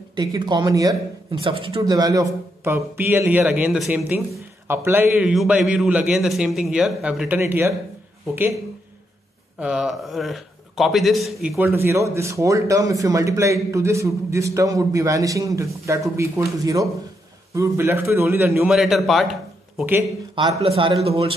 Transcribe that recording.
Take it common here and substitute the value of PL here, again the same thing. Apply U by V rule, again the same thing here. I have written it here. Okay, copy this, equal to 0. This whole term, if you multiply it to this, this term would be vanishing, that would be equal to 0. We would be left with only the numerator part. Okay, R plus RL the whole